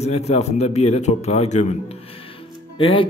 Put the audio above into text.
Etrafında bir yere toprağa gömün. Eğer